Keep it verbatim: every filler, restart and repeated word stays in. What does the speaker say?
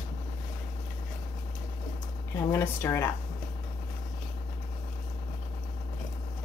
And I'm gonna stir it up.